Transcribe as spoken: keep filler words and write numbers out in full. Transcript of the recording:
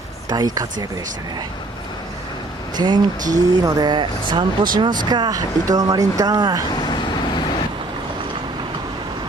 大活躍でしたね。天気いいので散歩しますか、伊東マリンタウン。